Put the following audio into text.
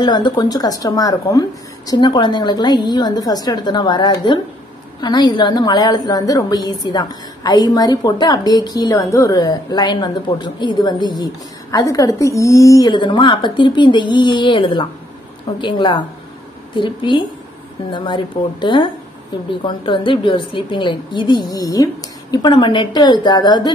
வந்து கொஞ்சம் கஷ்டமா இருக்கும். சின்ன குழந்தைங்களுக்குலாம் ஈ வந்து ஃபர்ஸ்ட் எடுத்தோன்னா வராது. ஆனா இதுல வந்து மலையாளத்துல வந்து ரொம்ப ஈஸி தான். ஐ மாதிரி போட்டு அப்படியே கீழே வந்து ஒரு லைன் வந்து போட்டுரும். இது வந்து ஈ. அதுக்கு அடுத்து ஈ எழுதணுமா? அப்ப திருப்பி இந்த ஈயையே எழுதலாம். ஓகேங்களா? திருப்பி இந்த மாதிரி போட்டு இப்படி கொண்டு வந்து இப்படி ஒரு ஸ்லீப்பிங் லைன். இது ஈ. இப்போ நம்ம நெட்டு எழுத்து, அதாவது